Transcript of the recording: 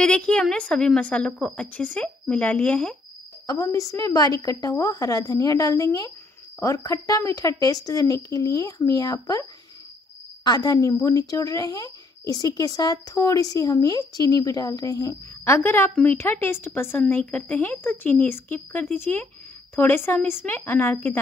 ये देखिए, हमने सभी मसालों को अच्छे से मिला लिया है। अब हम इसमें बारीक कटा हुआ हरा धनिया डाल देंगे और खट्टा मीठा टेस्ट देने के लिए हम यहाँ पर आधा नींबू निचोड़ रहे हैं। इसी के साथ थोड़ी सी हम ये चीनी भी डाल रहे हैं। अगर आप मीठा टेस्ट पसंद नहीं करते हैं तो चीनी स्किप कर दीजिए। थोड़े सा हम इसमें अनार के